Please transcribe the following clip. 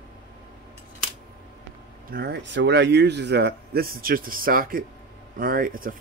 Alright, so what I use is this is just a socket. Alright, it's a